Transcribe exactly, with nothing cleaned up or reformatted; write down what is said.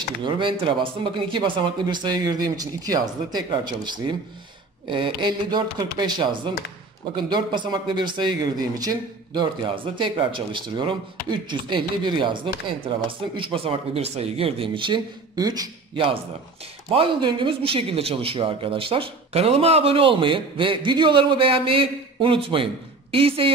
Giriyorum. Enter'a bastım. Bakın iki basamaklı bir sayı girdiğim için iki yazdı. Tekrar çalıştırayım. elli dört kırk beş yazdım. Bakın dört basamaklı bir sayı girdiğim için dört yazdı. Tekrar çalıştırıyorum. üç yüz elli bir yazdım. Enter'a bastım. üç basamaklı bir sayı girdiğim için üç yazdı. While döngümüz bu şekilde çalışıyor arkadaşlar. Kanalıma abone olmayı ve videolarımı beğenmeyi unutmayın. İyi seyirler.